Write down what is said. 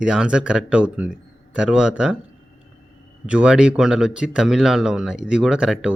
ఇది answer correct అవుతుంది. తర్వాత జువాడి కొండలు వచ్చి తమిళనాడులో ఉన్నాయి. ఇది కూడా కరెక్ట్ అవుతుంది.